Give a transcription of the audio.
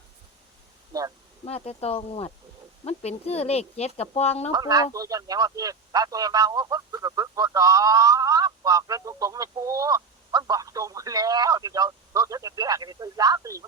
แม่น มาแต่ต่องวด มันเป็นคือเลข 7 กะป่องเนาะปู่ มันหลายตัวจังหยังว่าติ หลายตัวมา โอ้ คนฝึกก็ฝึกบ่ดอก บอกเลยตรงๆ เลยปู่ มันบอกตรงไปแล้ว เดี๋ยวตัวเดี๋ยวจะแยกกันไปยาตีมั